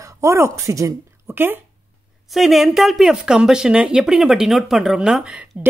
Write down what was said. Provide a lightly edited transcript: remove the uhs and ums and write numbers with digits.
or oxygen. Okay, so இந்த enthalpy of கம்பஷனை எப்படி நம்ம டினோட் பண்ணுறோம்னா,